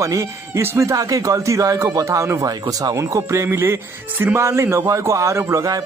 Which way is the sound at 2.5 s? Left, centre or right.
Right.